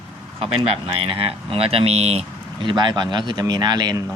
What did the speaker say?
เขาเป็นแบบไหนนะฮะ มันก็จะมีอธิบายก่อนก็คือจะมีหน้าเลนส์ตรง